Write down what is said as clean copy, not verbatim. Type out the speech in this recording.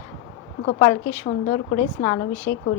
গোপালকে সুন্দর করে স্নান অভিষেক করি।